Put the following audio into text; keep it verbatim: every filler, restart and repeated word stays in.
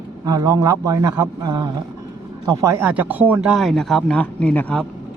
อารองรับไว้นะครับอ่า เสาไฟอาจจะโค่นได้นะครับนะนี่นะครับ